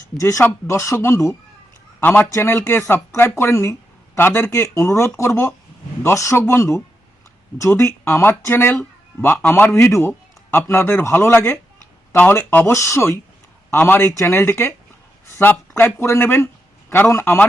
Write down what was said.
যেসব দর্শক বন্ধু আমার চ্যানেলকে সাবস্ক্রাইব করেননি তাদেরকে অনুরোধ করব, দর্শক বন্ধু, যদি আমার চ্যানেল বা আমার ভিডিও আপনাদের ভালো লাগে তাহলে অবশ্যই আমার এই চ্যানেলটিকে সাবস্ক্রাইব করে নেবেন, কারণ আমার